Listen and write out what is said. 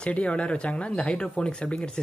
செடியை வளர வச்சாங்கன்னா இந்த ஹைட்ரோபோனிக்ஸ் அப்படிங்கிற.